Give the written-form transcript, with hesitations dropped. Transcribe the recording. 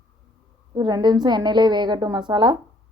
ஒரு 2 நிமிஷம் எண்ணெயிலே வேகட்டும் மசாலா.